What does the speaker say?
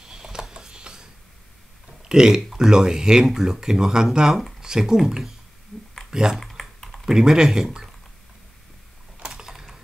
Que los ejemplos que nos han dado se cumplen. Veamos. Primer ejemplo.